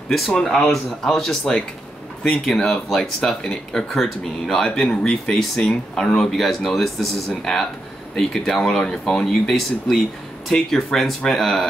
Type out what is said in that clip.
This one, I was just like thinking of like stuff, and it occurred to me, you know, I've been refacing. I don't know if you guys know this. This is an app that you could download on your phone. You basically take your friend's